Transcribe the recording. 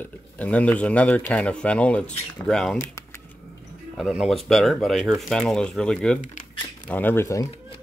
And then there's another kind of fennel. It's ground. I don't know what's better, but I hear fennel is really good on everything.